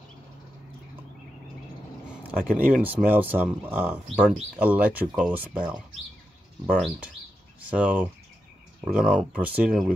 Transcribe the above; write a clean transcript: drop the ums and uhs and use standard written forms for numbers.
I can even smell some burnt electrical smell, burnt. So we're gonna proceed and